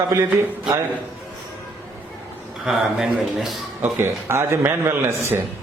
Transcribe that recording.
આપેલી હતી આ? હા, main wellness. Okay, આ જે મેન વેલનેસ છે.